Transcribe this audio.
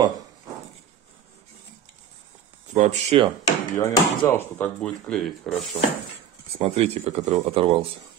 Вообще, я не ожидал, что так будет клеить хорошо. Смотрите, как оторвался.